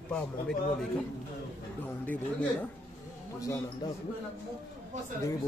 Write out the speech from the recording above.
Pa Mohamed Moleka. Donc nde bomona toza na ndako ndenge.